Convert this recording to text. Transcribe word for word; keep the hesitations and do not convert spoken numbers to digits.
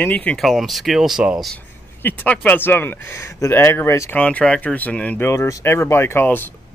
And you can call them skill saws. You talk about something that aggravates contractors and, and builders. Everybody calls